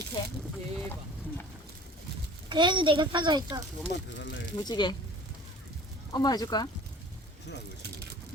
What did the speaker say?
그래도 내가 사자 했어. 엄마한테 달라 해. 무지개. 엄마 해줄까? 주라 그거.